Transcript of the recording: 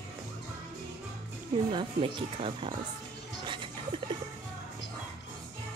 You love Mickey Clubhouse.